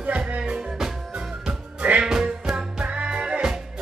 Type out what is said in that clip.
Yeah. There is somebody.